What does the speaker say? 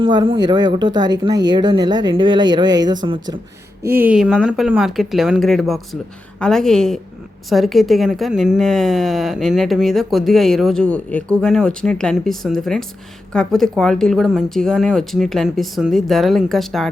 సోమవారం 21వ తారీఖున 7వ నెల 2025 సంవత్సరం. ఈ మదనపల్లి మార్కెట్ 11 గ్రేడ్ బాక్సులు. అలాగే సరుకు అయితే కనుక నిన్నటి మీద కొద్దిగా ఈరోజు ఎక్కువగానే వచ్చినట్లు అనిపిస్తుంది ఫ్రెండ్స్. కాకపోతే క్వాలిటీలు కూడా మంచిగానే వచ్చినట్లు అనిపిస్తుంది. ధరలు ఇంకా స్టార్ట్.